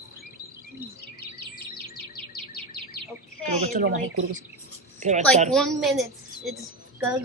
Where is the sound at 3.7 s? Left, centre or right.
Right.